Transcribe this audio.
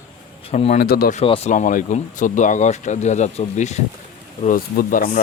সম্মানিত দর্শক, আসসালামু আলাইকুম। 14 আগস্ট 2024 রোজ বুধবার আমরা।